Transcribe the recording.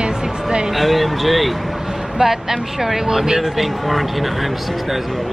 6 days. OMG. But I'm sure it will be. I've never been quarantined at home 6 days in my